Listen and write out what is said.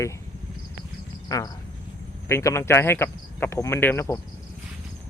เป็นกำลังใจให้กับผมเหมือนเดิมนะผม